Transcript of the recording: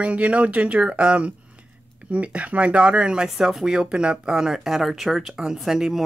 You know, Ginger, my daughter and myself, we open up at our church on Sunday morning.